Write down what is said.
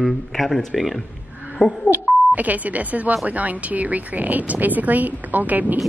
Cabinets being in. Okay, so this is what we're going to recreate. Basically, all Gabe needs